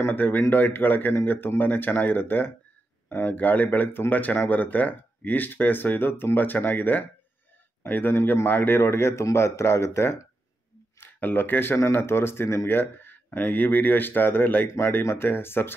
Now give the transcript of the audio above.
ಮತ್ತು ವಿಂಡೋ ಇಟ್ಕೊಳ್ಳೋಕ್ಕೆ ನಿಮಗೆ ತುಂಬಾ ಚೆನ್ನಾಗಿರುತ್ತೆ. ಗಾಳಿ ಬೆಳಕು ತುಂಬ ಚೆನ್ನಾಗಿ ಬರುತ್ತೆ. ಈಸ್ಟ್ ಫೇಸು ಇದು ತುಂಬ ಚೆನ್ನಾಗಿದೆ. ಇದು ನಿಮಗೆ ಮಾಗಡಿ ರೋಡ್ಗೆ ತುಂಬ ಹತ್ರ ಆಗುತ್ತೆ. ಲೊಕೇಶನನ್ನು ತೋರಿಸ್ತೀನಿ ನಿಮಗೆ. ಈ ವಿಡಿಯೋ ಇಷ್ಟ ಆದರೆ ಲೈಕ್ ಮಾಡಿ ಮತ್ತು.